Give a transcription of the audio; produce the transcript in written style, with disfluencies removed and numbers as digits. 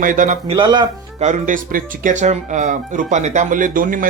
मैदानात मिळाला कारुंडे एक्सप्रेस चिक्याच्या रूपाने. त्यामुळे दोन्ही.